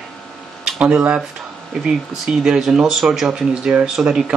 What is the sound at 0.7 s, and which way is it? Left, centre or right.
Speech, right.